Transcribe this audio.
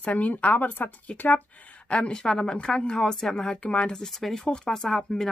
Termin, aber das hat nicht geklappt. Ich war dann beim Krankenhaus, sie haben dann halt gemeint, dass ich zu wenig Fruchtwasser habe und bin